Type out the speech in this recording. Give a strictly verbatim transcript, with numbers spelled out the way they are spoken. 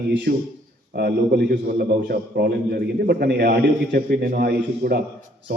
Issue local issues వల్ల బహుశా problem జరిగింది. బట్ కానీ ఆర్డీఓకి చెప్పి నేను ఆ ఇష్యూస్ కూడా.